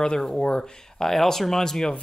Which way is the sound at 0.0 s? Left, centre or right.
Centre.